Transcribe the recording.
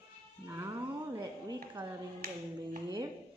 Now let we coloring the leaf.